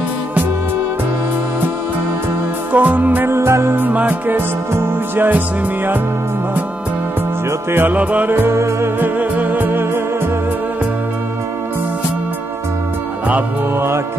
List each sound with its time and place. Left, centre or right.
2.7 s music: right
3.3 s music: right
3.7 s music: right
7.9 s music: right
8.3 s music: right
9.0 s music: right
13.7 s music: right